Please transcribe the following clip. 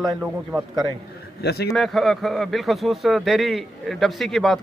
इन लोगों की मदद करेंगे। जैसे कि मैं बिलखसूस देरी डबसी की बात।